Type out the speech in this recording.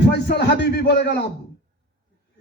ফয়সাল হাবিবি বলে গেলাম।